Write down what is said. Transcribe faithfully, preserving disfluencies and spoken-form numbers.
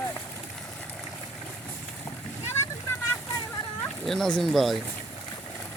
এ নাসিম ভাই।